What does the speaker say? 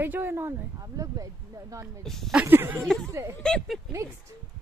Veg हो या non veg? हम लोग veg, non veg, mixed है, मिक्स्ड।